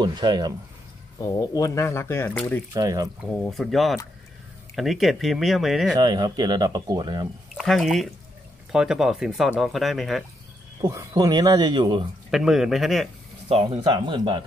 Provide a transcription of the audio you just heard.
ใช่ครับ โอ้อ้วนน่ารักเลยอ่ะดูดิ ใช่ครับ โอ้โหสุดยอด อันนี้เกรดพรีเมียมเลยเนี่ย ใช่ครับเกรดระดับประกวดเลยครับ ถ้างี้พอจะบอกสินสอดน้องเขาได้ไหมฮะ พวกนี้น่าจะอยู่ เป็นหมื่นไหมฮะเนี่ย 2,000 ถึง 30,000 บาท